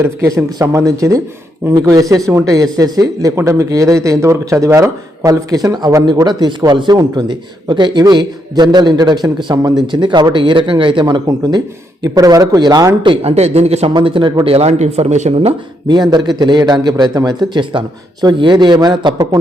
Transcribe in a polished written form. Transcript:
వెరిఫికేషన్కి సంబంధించింది. మీకు ఎస్ఎస్సి ఉంటే ఎస్ఎస్సి, లేకుంటే మీకు ఏదైతే ఎంతవరకు చదివారో క్వాలిఫికేషన్ అవన్నీ కూడా తీసుకోవాల్సి ఉంటుంది. ఓకే, ఇవి జనరల్ ఇంట్రడక్షన్కి సంబంధించింది. కాబట్టి ఈ రకంగా అయితే మనకు ఉంటుంది. ఇప్పటి వరకు ఎలాంటి అంటే దీనికి సంబంధించినటువంటి ఎలాంటి ఇన్ఫర్మేషన్ ఉన్నా మీ అందరికీ తెలియడానికి ప్రయత్నం అయితే చేస్తాను. సో ఏది ఏమైనా తప్పకుండా.